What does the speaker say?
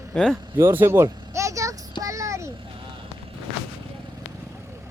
હે, જોર સે બોલ. એજોક્સ પલોરી.